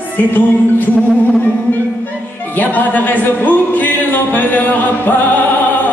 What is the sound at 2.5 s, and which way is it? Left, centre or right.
Music, left.